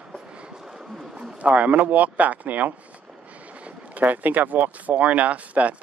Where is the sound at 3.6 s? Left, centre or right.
Right.